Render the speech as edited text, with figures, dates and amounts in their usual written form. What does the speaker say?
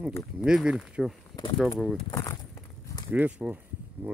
Ну, тут мебель, все показываю. Кресло.